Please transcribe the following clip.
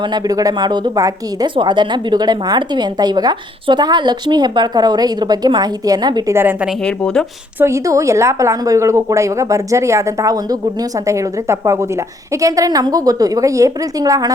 ಬಿಡುಗಡೆ ಮಾಡೋದು ಬಾಕಿ ಇದೆ. ಸೊ ಅದನ್ನು ಬಿಡುಗಡೆ ಮಾಡ್ತೀವಿ ಅಂತ ಇವಾಗ ಸ್ವತಃ ಲಕ್ಷ್ಮೀ ಹೆಬ್ಬಾಳ್ಕರ್ ಅವರೇ ಇದ್ರ ಬಗ್ಗೆ ಮಾಹಿತಿಯನ್ನು ಬಿಟ್ಟಿದ್ದಾರೆ ಅಂತಲೇ ಹೇಳ್ಬೋದು. ಸೊ ಇದು ಎಲ್ಲ ಫಲಾನುಭವಿಗಳಿಗೂ ಕೂಡ ಇವಾಗ ಭರ್ಜರಿಯಾದಂತಹ ಒಂದು ಗುಡ್ ನ್ಯೂಸ್ ಅಂತ ಹೇಳಿದ್ರೆ ತಪ್ಪಾಗೋದಿಲ್ಲ. ಏಕೆಂದರೆ ನಮಗೂ ಗೊತ್ತು, ಇವಾಗ ಏಪ್ರಿಲ್ ತಿಂಗಳ ಹಣ.